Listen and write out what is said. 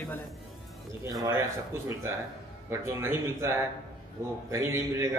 है। देखिए, हमारे यहाँ सब कुछ मिलता है, पर जो नहीं मिलता है वो कहीं नहीं मिलेगा।